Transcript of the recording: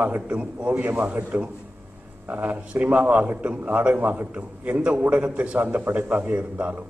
ஆகட்டும், ஓவியமாகட்டும், சினிமாவாகட்டும், நாடகமாகட்டும், எந்த ஊடகத்தை சார்ந்த படைப்பாக இருந்தாலும்.